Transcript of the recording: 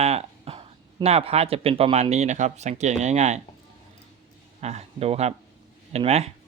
หน้าพระจะเป็นประมาณนี้นะครับ สังเกตง่ายๆดูครับ เห็นไหม